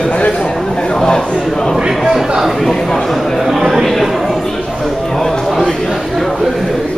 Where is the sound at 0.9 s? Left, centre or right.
Centre.